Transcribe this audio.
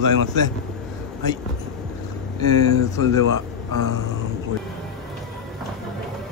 ざいますね。はい。それでは、こう。